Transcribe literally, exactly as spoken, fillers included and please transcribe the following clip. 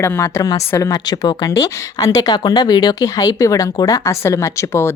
మాత్రం అస్సలు మర్చిపోకండి. అంతేకాకుండా వీడియోకి హైప్ ఇవ్వడం కూడా అస్సలు మర్చిపోవద్దు.